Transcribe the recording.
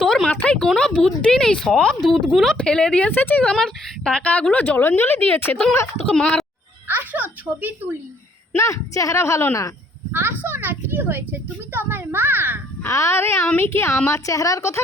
তোর মাথায় কোনো বুদ্ধি নেই, সব দুধগুলো ফেলে দিয়ে এসেছিস, আমার টাকাগুলো জলাঞ্জলি দিয়েছে। তোমরা তোকে মার। আসো ছবি তুলি। না, চেহারা ভালো না। আসো না, কি হয়েছে? তুমি তো আমার মা। আরে আমি কি আমার চেহারার কথা?